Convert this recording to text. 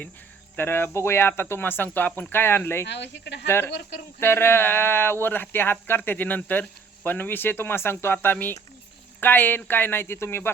तर बघूया आता तुम्हाला सांगतो आपण काय आणलंय. अहो, इकडे हात वर करून. तर वर ते हात करते ते नंतर, पण विषय तुम्हाला सांगतो आता मी काय आहे आणि काय नाही ते तुम्ही.